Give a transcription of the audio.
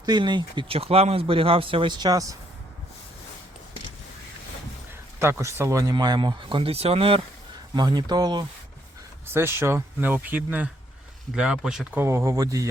Стильний, під чохлами зберігався весь час. Також в салоні маємо кондиціонер, магнітолу, все, що необхідне для початкового водія.